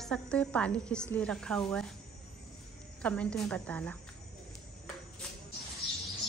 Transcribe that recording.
सकते हो पानी किस लिए रखा हुआ है, कमेंट में बताना।